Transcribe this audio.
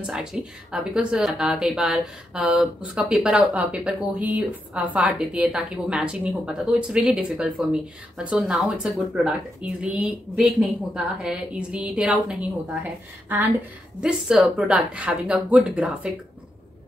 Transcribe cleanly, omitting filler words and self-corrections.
Actually, because कई बार उसका paper को ही फाड़ देती है ताकि वो मैच ही नहीं हो पाता, तो it's really difficult for me. But so now it's a good product, easily break नहीं होता है, easily tear out नहीं होता है, and this product having a good graphic.